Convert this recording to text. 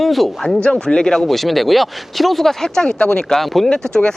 순수 완전 블랙이라고 보시면 되고요. 키로수가 살짝 있다 보니까 본네트 쪽에.